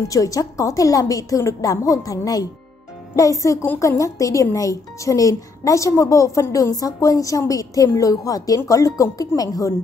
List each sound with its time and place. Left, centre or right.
0.1 s a woman's voice: left